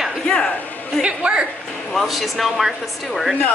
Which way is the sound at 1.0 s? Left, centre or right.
Right.